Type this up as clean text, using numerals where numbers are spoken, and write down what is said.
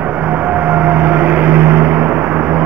(no speech)